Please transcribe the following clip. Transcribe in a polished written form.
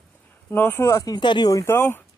Nosso aqui interior. Então,